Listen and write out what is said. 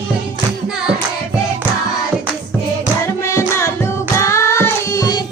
जीना है बेकार जिसके घर में ना लुगाई।